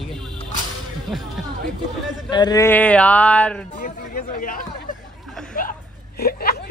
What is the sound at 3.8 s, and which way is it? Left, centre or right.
Speech, left.